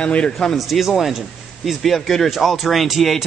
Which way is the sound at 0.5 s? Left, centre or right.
Centre.